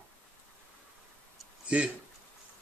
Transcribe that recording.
И.